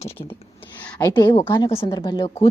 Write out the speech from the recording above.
జరిగింది. అయితే ఒకానొక సందర్భంలో.